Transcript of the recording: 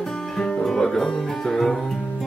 Вагон метро.